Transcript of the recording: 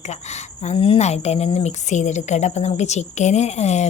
നന്നായിട്ട് തന്നെ ഒന്ന് മിക്സ് ചെയ്തെടുക്കുക. അപ്പോൾ നമുക്ക് ചിക്കന്.